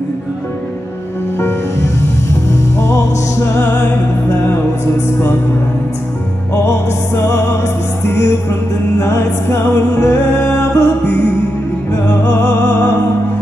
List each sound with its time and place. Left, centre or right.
2.5 s music: left
7.2 s music: left
12.4 s music: left